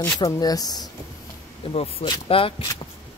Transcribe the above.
And from this, it will flip back.